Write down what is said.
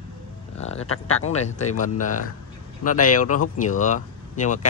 Cái trắng trắng này thì mình nó đeo nó hút nhựa, nhưng mà cây.